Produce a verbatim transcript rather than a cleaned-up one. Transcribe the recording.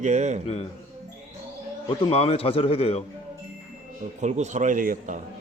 게 네. 어떤 마음의 자세로 해야 돼요? 걸고 살아야 되겠다.